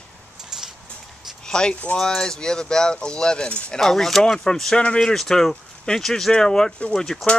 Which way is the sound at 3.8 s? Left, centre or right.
Centre.